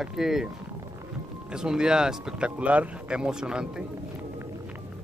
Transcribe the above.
Que es un día espectacular, emocionante.